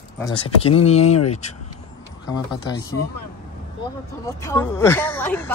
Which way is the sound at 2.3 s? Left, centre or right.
Centre.